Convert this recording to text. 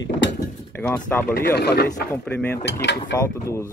Pegar umas tábuas ali, ó, fazer esse comprimento aqui que falta dos